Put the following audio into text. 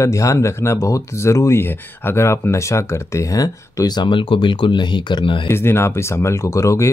ध्यान रखना बहुत ज़रूरी है। अगर आप नशा करते हैं तो इस अमल को बिल्कुल नहीं करना है। इस दिन आप इस अमल को करोगे।